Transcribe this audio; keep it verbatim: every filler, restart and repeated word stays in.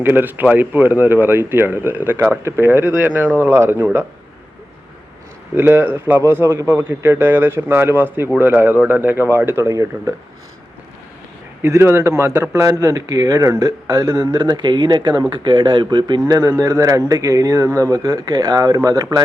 ഒരു സ്ട്രൈപ്പ് വരുന്ന ഒരു വെറൈറ്റിയാണിത്. ഇത് കറക്റ്റ് പേര് ഇത് തന്നെയാണോ എന്നുള്ളത് അറിഞ്ഞുകൂടാ. ഇതിൽ ഫ്ലവേഴ്സ് നമുക്കിപ്പോൾ കിട്ടിയിട്ട് ഏകദേശം ഒരു നാല് മാസത്തിൽ കൂടുതലായി. അതുകൊണ്ട് തന്നെയൊക്കെ വാടി തുടങ്ങിയിട്ടുണ്ട്. ഇതിൽ വന്നിട്ട് മദർ പ്ലാന്റിനൊരു കേടുണ്ട്. അതിൽ നിന്നിരുന്ന കെയിനൊക്കെ നമുക്ക് കേടായിപ്പോയി. പിന്നെ നിന്നിരുന്ന രണ്ട് കെയിനിൽ നിന്ന് നമുക്ക് ആ ഒരു മദർ പ്ലാന്റ്.